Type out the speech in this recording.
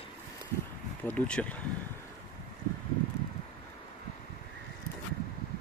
Păducel.